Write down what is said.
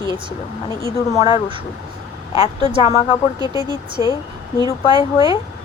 দিয়েছিল, মানে ইঁদুর মরার ওষুধ। এত জামা কাপড় কেটে দিচ্ছে, নিরুপায় হয়ে।